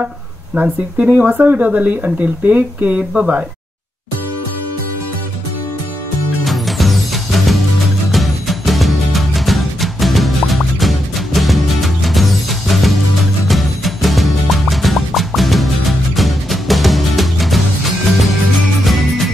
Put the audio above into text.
ನಾನು ಸಿಗ್ತೀನಿ ಹೊಸ ವಿಡಿಯೋದಲ್ಲಿ. Until take care, bye.